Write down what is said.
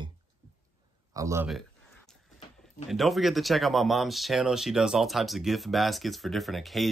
I love it. And don't forget to check out my mom's channel. She does all types of gift baskets for different occasions.